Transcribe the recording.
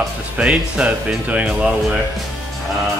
Up to speed, so I've been doing a lot of work.